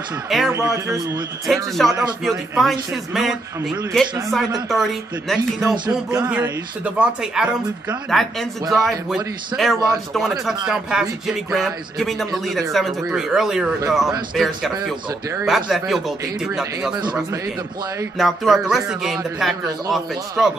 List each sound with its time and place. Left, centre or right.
0.3 s speech: centre
0.6 s a man's voice: centre
1.5 s speech: centre
16.9 s a man's voice: centre
18.1 s speech: centre